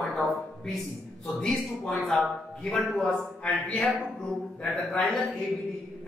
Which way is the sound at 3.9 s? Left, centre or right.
Centre.